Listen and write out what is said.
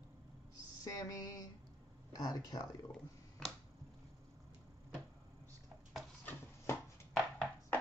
Sami Atakallio.